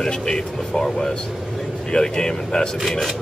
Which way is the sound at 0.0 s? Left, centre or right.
Centre.